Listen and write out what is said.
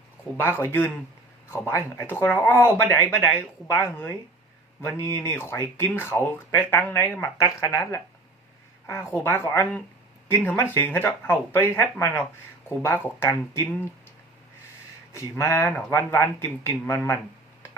ครูบาก็ยื่นข้าวบายหื้อ ไอ้ตุ๊กตา อ้อ บ่ได้ บ่ได้ ครูบาเหย วันนี้นี่ข่อยกิ๋นข้าวแต่ตังในมากัดขนาดละ ครูบาก็อันกิ๋นหื้อมันเสี้ยงหื้อเต๊อะ เฮาไปแทบมันเนาะ ครูบาก็กั้นกิ๋นขี้หมาเนาะ หวานๆ กิ๋มๆ มันๆ